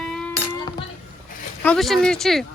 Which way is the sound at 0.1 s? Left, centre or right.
Centre.